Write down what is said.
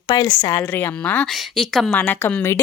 Salary అమ్మ. ఇక మనకు మిడిల్